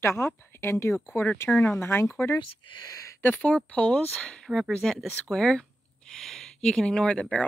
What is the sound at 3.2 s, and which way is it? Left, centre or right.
Speech, left.